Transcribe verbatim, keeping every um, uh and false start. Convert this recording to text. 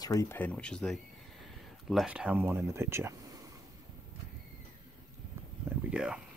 Three pin, which is the left hand one in the picture. There we go.